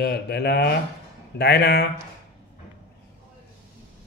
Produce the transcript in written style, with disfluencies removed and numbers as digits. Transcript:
Bella, Diana.